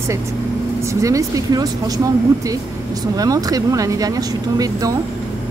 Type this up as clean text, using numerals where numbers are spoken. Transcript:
Si vous aimez les spéculoos, franchement, goûtez. Ils sont vraiment très bons. L'année dernière, je suis tombée dedans.